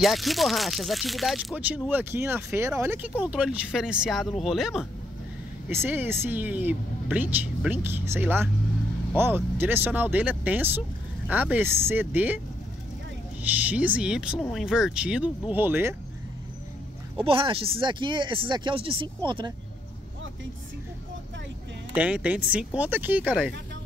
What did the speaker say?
E aqui, borrachas, a atividade continua aqui na feira. Olha que controle diferenciado no rolê, mano. Esse Blink, sei lá. Ó, o direcional dele é tenso. A, B, C, D, X e Y invertido no rolê. Ô, borracha, esses aqui é os de 5 conto, né? Ó, tem de 5 conto aí, tem. Tem de 5 conto aqui, cara.